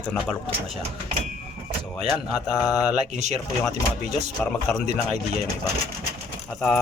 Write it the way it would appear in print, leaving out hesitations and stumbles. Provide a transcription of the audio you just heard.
Ito, nabaluktot na siya. So ayan, at like and share po yung ating mga videos para magkaroon din ng idea yung iba. At